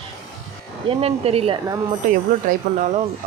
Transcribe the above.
என்னன்னு தெரியல, நாம் மட்டும் எவ்வளோ ட்ரை பண்ணாலும்.